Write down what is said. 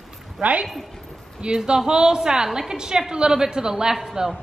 Right? Use the whole saddle. It could shift a little bit to the left though.